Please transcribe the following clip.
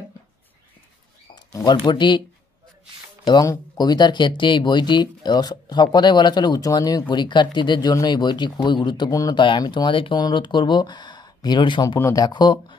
গল্পটি এবং কবিতার ক্ষেত্রে এই বইটি সব কথাই বলা চলে উচ্চ মাধ্যমিক পরীক্ষার্থীদের জন্য এই বইটি খুবই গুরুত্বপূর্ণ। তাই আমি তোমাদেরকে অনুরোধ করব ভিডিওটি সম্পূর্ণ দেখো।